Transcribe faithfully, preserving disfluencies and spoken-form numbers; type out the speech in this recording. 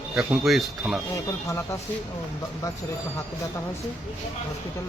এখন কই থানা? এখন থানাতে আছি। ও বা- বাচ্চার একটু হাতে ব্যথা হয়েছে, হসপিটাল।